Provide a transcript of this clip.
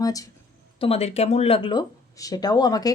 মাছ তোমাদের কেমন লাগলো সেটাও আমাকে।